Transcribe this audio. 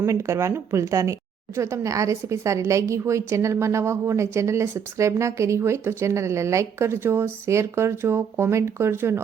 Comment કરવાનું ભૂલતા નહીં. જો તમને આ રેસીપી સારી લાગી હોય, ચેનલમાં નવા હો અને ચેનલને સબસ્ક્રાઈબ ના કરી હોય તો ચેનલને લાઇક કરજો, શેર કરજો, કોમેન્ટ કરજો.